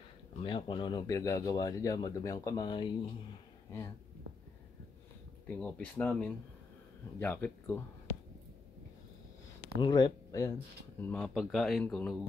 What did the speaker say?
Mamaya kung ano-ano pinagagawa niya dyan, madumi ang kamay. Ayan. Ito yung office namin. Jacket ko. Ang rep, ayan. Yung mga pagkain kung.